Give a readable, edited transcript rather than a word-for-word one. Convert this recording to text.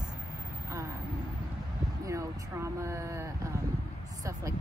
You know, trauma, stuff like